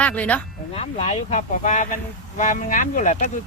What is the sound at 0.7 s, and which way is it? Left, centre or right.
Speech, left.